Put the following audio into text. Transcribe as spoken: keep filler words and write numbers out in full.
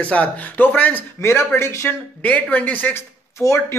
साथ। तो फ्रेंड्स, मेरा prediction day twenty six four.